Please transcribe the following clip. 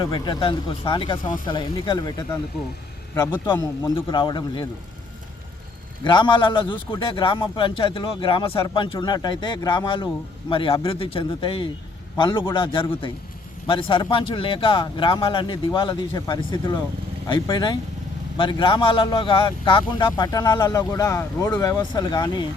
పెట్టేందుకు, స్థానిక సంస్థల ఎన్నికలు పెట్టేందుకు ప్రభుత్వము ముందుకు రావడం లేదు. గ్రామాలలో చూసుకుంటే గ్రామ పంచాయతీలో గ్రామ సర్పంచ్ ఉన్నట్టయితే గ్రామాలు మరి అభివృద్ధి చెందుతాయి, పనులు కూడా జరుగుతాయి. మరి సర్పంచులు లేక గ్రామాలన్నీ దివాలా తీసే పరిస్థితిలో అయిపోయినాయి. మరి గ్రామాలలో కాకుండా పట్టణాలలో కూడా రోడ్డు వ్యవస్థలు కానీ.